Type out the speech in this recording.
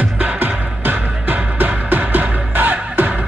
(no speech)